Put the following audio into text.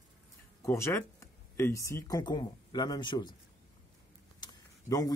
Courgette et ici concombre, la même chose. Donc vous